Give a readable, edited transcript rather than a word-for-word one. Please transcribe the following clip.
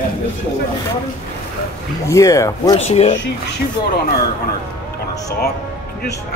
Yeah, where's she at? She wrote on our saw. Can you just?